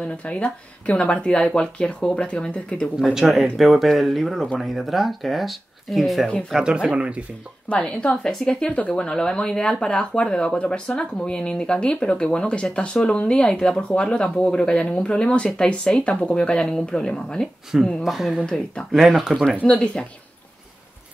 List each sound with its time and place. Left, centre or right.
0.0 s speech: left
3.2 s speech: centre
6.5 s speech: centre
7.7 s speech: left
18.0 s speech: centre
18.4 s speech: centre
18.9 s speech: centre
19.6 s speech: left